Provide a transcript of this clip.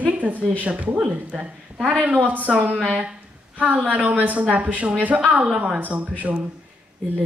Tänkte att vi kör på lite. Det här är en låt som handlar om en sån där person. Jag tror alla har en sån person i livet.